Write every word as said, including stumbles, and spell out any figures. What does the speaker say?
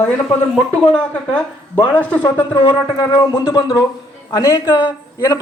ಏನಪ್ಪ ಅಂದ್ರೆ ಮುಟ್ಟುಗೋಲು ಹಾಕಕ್ಕೆ ಬಹಳಷ್ಟು ಸ್ವಾತಂತ್ರ್ಯ ಹೋರಾಟಗಾರರು ಮುಂದೆ ಬಂದರು. ಅನೇಕ ಏನಪ್ಪ.